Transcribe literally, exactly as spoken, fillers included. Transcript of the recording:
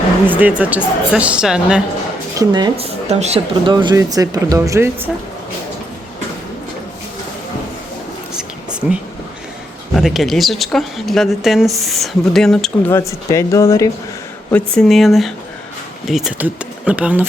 Мені здається, чи це ще не кінець. Там ще продовжується і продовжується. Excuse me. А таке ліжечко для дитини з будиночком двадцять п'ять доларів оцінили. Дивіться, тут, напевно,